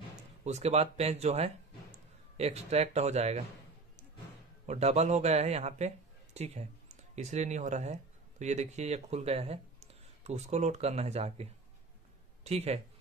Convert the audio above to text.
उसके बाद पेज जो है एक्सट्रैक्ट हो जाएगा और डबल हो गया है यहाँ पे, ठीक है, इसलिए नहीं हो रहा है। तो ये देखिए ये खुल गया है, तो उसको लोड करना है जाके, ठीक है।